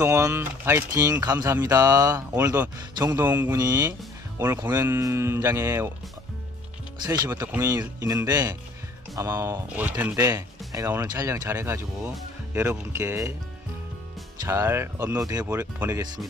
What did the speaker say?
동원 화이팅 감사합니다. 오늘도 정동원 군이 오늘 공연장에 3시부터 공연이 있는데 아마 올 텐데, 애가 오늘 촬영 잘 해가지고 여러분께 잘 업로드 해 보내겠습니다.